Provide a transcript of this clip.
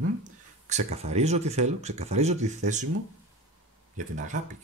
Ξεκαθαρίζω τι θέλω, ξεκαθαρίζω τη θέση μου για την αγάπη.